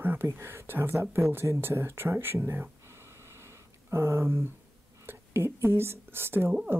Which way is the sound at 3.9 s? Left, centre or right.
Right.